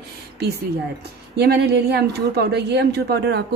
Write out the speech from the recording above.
Piece लिया है। ये मैंने ले लिया अमचूर पाउडर। ये अमचूर पाउडर आपको